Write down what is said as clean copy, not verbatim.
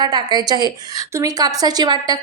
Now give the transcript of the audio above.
टाकायचे आहे. तुम्ही कापसाची वात.